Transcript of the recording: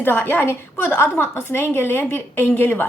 Daha yani burada adım atmasını engelleyen bir engeli var.